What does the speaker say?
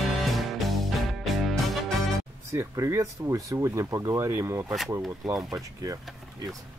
Всех приветствую! Сегодня поговорим о такой вот лампочке из